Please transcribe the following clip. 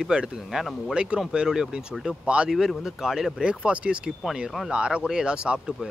இப்போ எடுத்துக்கோங்க, நம்ம உழைக்கிறோம் பேரொழி அப்படின்னு சொல்லிட்டு பாதி பேர் வந்து காலையில் பிரேக்ஃபாஸ்ட்டே ஸ்கிப் பண்ணிடுறோம், இல்லை அரைக்குறையே ஏதாவது சாப்பிட்டு போயிடுறோம்.